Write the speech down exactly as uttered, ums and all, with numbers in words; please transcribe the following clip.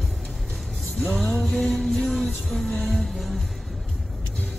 Love endures forever.